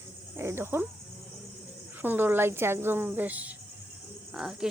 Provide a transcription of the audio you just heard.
এই দেখুন সুন্দর লাগছে একদম বেশ। কি।